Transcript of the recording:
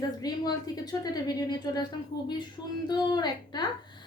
Dream world থেকে ছোট একটা ভিডিও নিয়ে চলে আসলাম। খুবই সুন্দর একটা